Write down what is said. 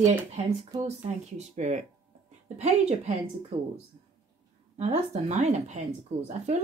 The Eight of Pentacles, thank you, Spirit. The Page of Pentacles. Now that's the Nine of Pentacles. I feel